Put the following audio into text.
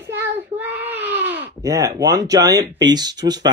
Yeah, one giant beast was found.